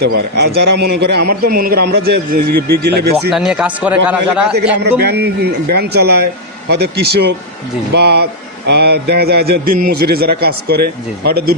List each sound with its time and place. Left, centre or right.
0.0 s speech: right
3.3 s speech: centre
4.8 s speech: right